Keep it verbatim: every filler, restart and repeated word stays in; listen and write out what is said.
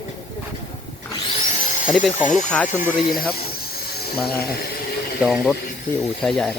อันนี้เป็นของลูกค้าชลบุรีนะครับ มา จองรถที่อู่ชายใหญ่